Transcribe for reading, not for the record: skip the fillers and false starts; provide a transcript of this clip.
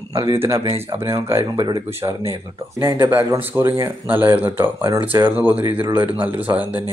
നല്ല രീതിയിൽ തന്നെ അഭിനയവും കാര്യങ്ങളും പരിപാടിക്ക് ഉഷാർ തന്നെയായിരുന്നു കേട്ടോ. പിന്നെ അതിന്റെ ബാക്ക്ഗ്രൗണ്ട് സ്കോറിങ് നല്ലതായിരുന്നു കേട്ടോ. അതിനോട് ചേർന്ന് പോകുന്ന രീതിയിലുള്ള ഒരു നല്ലൊരു സാധനം തന്നെ.